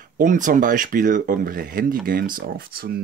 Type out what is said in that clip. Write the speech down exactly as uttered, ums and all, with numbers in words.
Um zum Beispiel irgendwelche Handygames aufzunehmen.